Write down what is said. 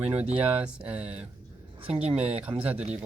Buenos días. 섬김에 감사드리고.